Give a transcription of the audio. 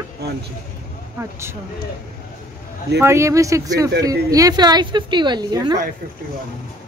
हाँ जी। अच्छा, और ये भी 650, ये 550 वाली है ना? 550 वाली।